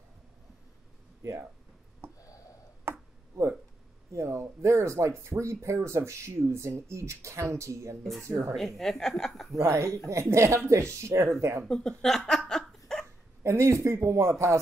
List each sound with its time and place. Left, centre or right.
2.1 s a sound: left
2.9 s a sound: right
4.1 s a woman's voice: right
8.5 s speech: centre
9.5 s speech: right
11.6 s speech: centre
12.0 s laughter: centre
13.4 s speech: right